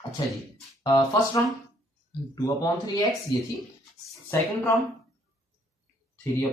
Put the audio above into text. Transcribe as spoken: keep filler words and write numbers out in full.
अच्छा जी, first term two upon three x ये थी, second term three.